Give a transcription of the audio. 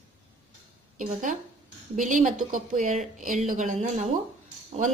ಇವಾಗ ಬಿಳಿ ಮತ್ತು ಕಪ್ಪು ಎಳ್ಳುಗಳನ್ನು ನಾವು.